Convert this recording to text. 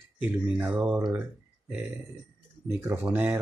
Iluminador, microfonero.